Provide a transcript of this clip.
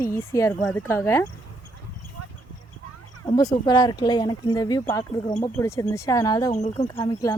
ஈஸியாக இருக்கும். அதுக்காக ரொம்ப சூப்பராக இருக்குல்ல. எனக்கு இந்த வியூ பார்க்குறதுக்கு ரொம்ப பிடிச்சிருந்துச்சு. அதனால தான் உங்களுக்கும் காமிக்கலாம்.